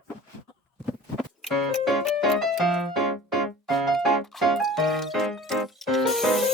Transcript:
(no speech)